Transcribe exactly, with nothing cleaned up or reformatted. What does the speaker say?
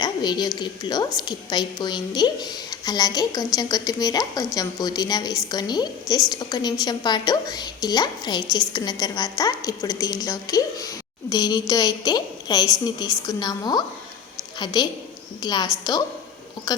Video క్లిప్లో skip అయిపోయింది. అలాగే కొంచెం కొత్తిమీర, కొంచెం పుదీనా వేసుకొని జస్ట్ ఒక నిమిషం పాటు ఇలా ఫ్రై చేసుకున్న తర్వాత ఇప్పుడు దీనిలోకి దేనితో అయితే రైస్ని తీసుకున్నామో అదే గ్లాస్తో ఒక.